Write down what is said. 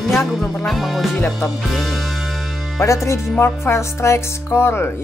Ini aku belum pernah menguji laptop gaming. Pada 3DMark Fire Strike Score.